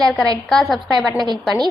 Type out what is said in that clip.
இருக்க red colour subscribe பட்டனை click பண்ணி.